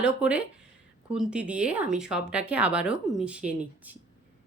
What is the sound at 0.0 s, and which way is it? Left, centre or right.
Speech, centre.